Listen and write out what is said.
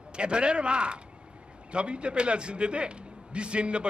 Tepelerim ha. Tabii tepelersin dede. Biz seninle